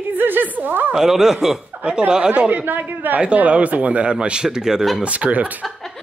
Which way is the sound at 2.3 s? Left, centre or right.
Right.